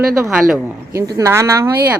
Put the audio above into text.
হলে তো ভালো, কিন্তু না না হয়ে।